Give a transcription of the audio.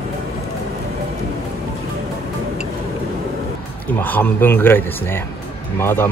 今半分ぐらいですね。まだ。